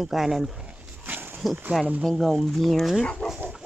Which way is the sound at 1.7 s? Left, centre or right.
Centre.